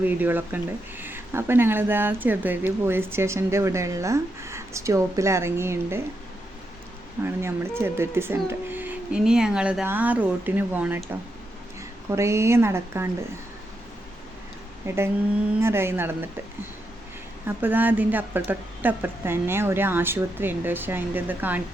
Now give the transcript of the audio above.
വീഡിയോകളൊക്കെ ഉണ്ട്. അപ്പോൾ ഞങ്ങളിതാ ചെറുതുരുത്തി പോലീസ് സ്റ്റേഷന്റെ ഇവിടെയുള്ള സ്റ്റോപ്പിൽ ഇറങ്ങിയിട്ടുണ്ട്. ആണ് നമ്മുടെ ചെറുതുരുത്തി സെൻറ്റർ. ഇനി ഞങ്ങളിത് ആ റൂട്ടിന് പോകണം കേട്ടോ. കുറേ നടക്കാണ്ട്, ഇടങ്ങറായി നടന്നിട്ട്. അപ്പോൾ ഇതാ അതിന്റെ തൊട്ടപ്പുറത്ത് തന്നെ ഒരു ആശുപത്രി ഉണ്ട്. പക്ഷേ അതിന്റെ ഇത്.